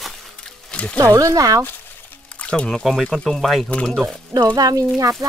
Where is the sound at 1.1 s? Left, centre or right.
Right.